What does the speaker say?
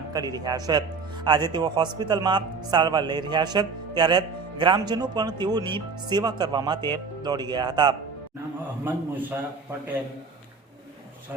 કરી રહ્યા છે. આજે તેઓ હોસ્પિટલમાં સારવાર લઈ રહ્યા છે, ત્યારે ગ્રામજનો પણ તેઓની સેવા કરવા માટે દોડી ગયા હતા. નામ અહમદ મુસા પટેલ.